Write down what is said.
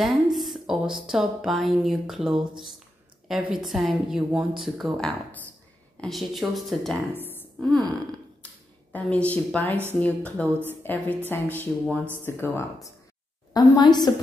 Dance or stop buying new clothes every time you want to go out. And she chose to dance. That means she buys new clothes every time she wants to go out. Am I